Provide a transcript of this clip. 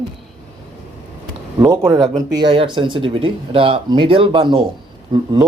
লো করে রাখবেন। PIR sensitivity এটা মিডল বা লো।